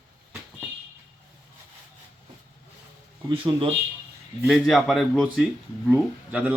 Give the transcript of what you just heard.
খুবই সুন্দর glazy আপারের glossy blue, যাদের।